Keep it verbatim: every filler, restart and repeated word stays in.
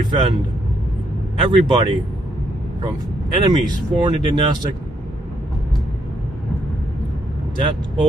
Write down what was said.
Defend everybody from enemies, foreign and domestic. That